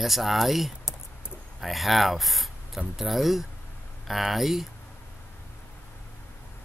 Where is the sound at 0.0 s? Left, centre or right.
Centre.